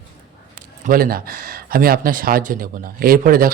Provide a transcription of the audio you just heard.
বলে, না, আমি আপনার সাহায্য নেব না। এরপরে দেখা।